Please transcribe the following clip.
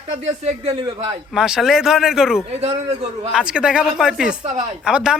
দিয়ে চেক দিয়ে নিবে ভাই। মাশাআল্লাহ, এই ধরনের গরু। এই ধরনের গরু ভাই। আজকে দেখাবো কয় পিস? সস্তা ভাই। আবার দাম।